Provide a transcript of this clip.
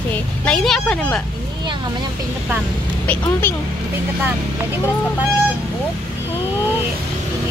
Oke. Nah, ini apa nih, Mbak? Ini yang namanya emping ketan. Emping. Emping ketan. Jadi beras ketan ditumbuk, di